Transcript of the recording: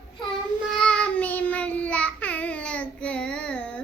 मामी मला आणलं ग.